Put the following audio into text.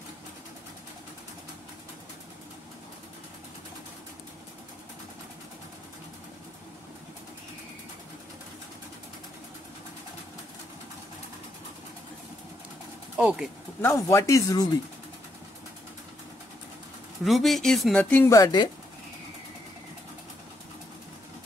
Okay, now what is Ruby? Ruby is nothing but a